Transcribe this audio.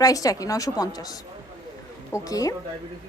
প্রাইসটা কি 950। ওকে।